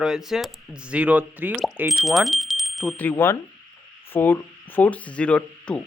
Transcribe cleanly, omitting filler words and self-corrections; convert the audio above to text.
রয়েছে 03812314402।